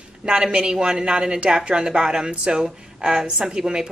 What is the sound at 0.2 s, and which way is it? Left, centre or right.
Speech, right.